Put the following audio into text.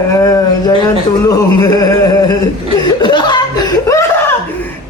Jangan tolong.